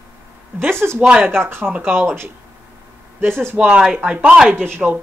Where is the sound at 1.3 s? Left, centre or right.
Right.